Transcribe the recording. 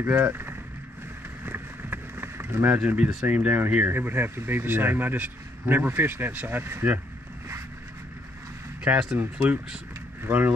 That. I imagine it'd be the same down here. It would have to be the same. I just never fished that side. Yeah. Casting flukes, running a